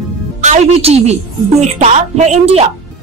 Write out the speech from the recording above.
IVTV देखता है India.